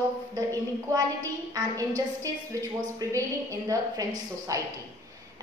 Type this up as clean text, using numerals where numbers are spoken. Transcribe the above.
Of the inequality and injustice which was prevailing in the French society.